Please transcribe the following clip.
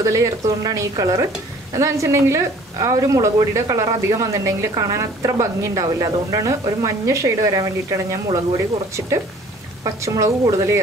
കൂടുതൽ ചേർത്തതുകൊണ്ടാണ് ഈ കളറ്. എന്താണെന്ന് വെച്ചിട്ടുണ്ടെങ്കിൽ ആ ഒരു മുളക് പൊടിയുടെ കളർ അധികം വന്നിട്ടുണ്ടെങ്കിൽ കാണാൻ അത്ര ഭംഗി ഉണ്ടാവില്ല. അതുകൊണ്ടാണ് ഒരു മഞ്ഞ ഷെയ്ഡ് വരാൻ വേണ്ടിയിട്ടാണ് ഞാൻ മുളക് പൊടി കുറച്ചിട്ട് പച്ചമുളക് കൂടുതൽ.